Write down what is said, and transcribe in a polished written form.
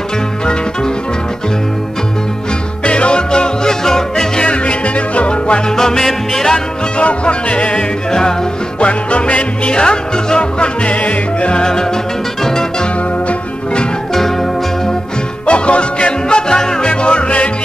Pero todo eso es hielo intenso cuando me miran tus ojos negra, cuando me miran tus ojos negra. Ojos que matan luego reviven.